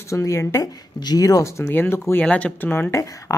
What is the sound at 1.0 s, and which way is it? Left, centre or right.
Speech, left.